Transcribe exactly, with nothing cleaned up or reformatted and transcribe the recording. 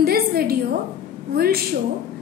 In this video, we'll show